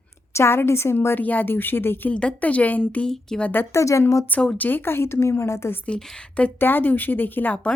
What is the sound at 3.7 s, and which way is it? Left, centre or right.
Speech, left.